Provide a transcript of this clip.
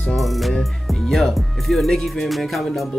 Song, man. And yeah, if you're a Nicki fan, man, comment down below.